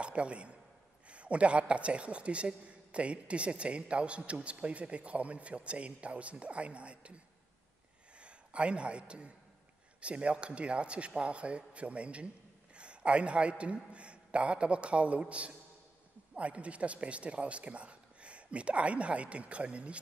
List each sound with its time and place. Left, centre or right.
0.0 s a man's voice: right
8.2 s a man's voice: right